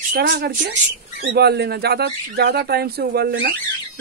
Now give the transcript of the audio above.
कड़ा करके उबाल लेना, ज़्यादा टाइम से उबाल लेना।